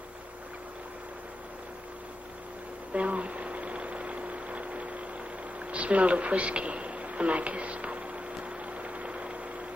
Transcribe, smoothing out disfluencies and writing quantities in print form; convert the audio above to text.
They all smelled of whiskey when I kissed them.